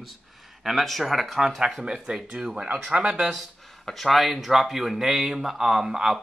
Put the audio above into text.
And I'm not sure how to contact them if they do win. I'll try my best. I'll try and drop you a name. I'll